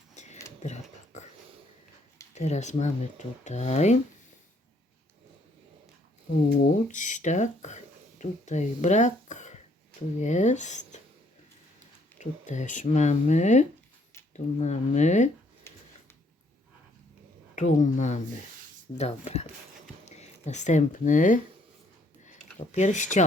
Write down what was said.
Drapek. Teraz mamy tutaj Łódź, tak. Tutaj brak. Tu jest. Tu też mamy. Tu mamy. Tu mamy. Dobra. Następny to pierścionek.